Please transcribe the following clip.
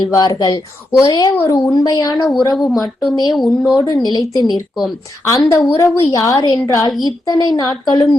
செல்வார்கள். ஒரே ஒரு உண்மையான உறவு மட்டுமே உன்னோடு நிலைத்து நிற்கும். அந்த உறவு யார் என்றால் இத்தனை நாட்களும்.